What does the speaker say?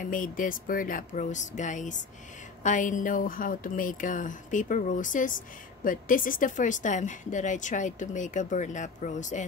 I made this burlap rose, guys. I know how to make paper roses, but this is the first time that I tried to make a burlap rose.